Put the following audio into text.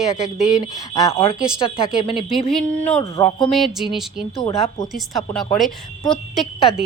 এক এক দিন অর্কেস্ট্রা থাকে, মানে বিভিন্ন রকমের জিনিস কিন্তু ওরা প্রতিস্থাপনা করে প্রত্যেকটা দিন।